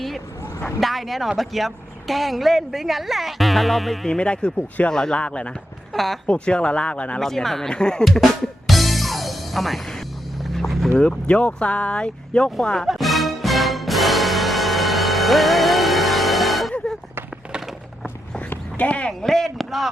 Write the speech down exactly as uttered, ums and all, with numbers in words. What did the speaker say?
ได้แน่นอนเมื่อกี้แกล้งเล่นไปงั้นแหละ ถ้ารอบนี้ไม่ได้คือผูกเชือกแล้วลากเลยนะ ฮะ ผูกเชือกแล้วลากแล้วนะรอบนี้ถ้าไม่ได้ เอาใหม่ ปึ๊บโยกซ้าย โยกขวา เฮ้ย แกล้งเล่นหลอก